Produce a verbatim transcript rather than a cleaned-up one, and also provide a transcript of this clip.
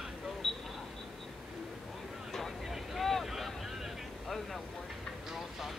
Other than that one girls soccer.